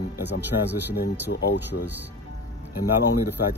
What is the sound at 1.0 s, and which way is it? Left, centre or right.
Speech, left.